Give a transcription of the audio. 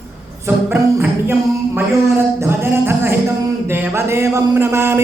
Subrahmanyam మయూరధ్వజరథసహితం దేవదేవం Namami.